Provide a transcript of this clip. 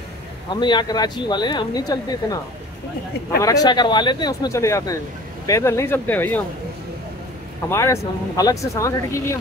हम यहाँ कराची वाले हैं, हम नहीं चलते इतना, हम रक्षा करवा लेते हैं, उसमें चले जाते हैं, पैदल नहीं चलते भाई हम। हमारे हलक से सांस अटकी हुई है।